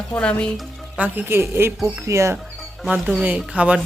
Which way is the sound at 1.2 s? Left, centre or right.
Right.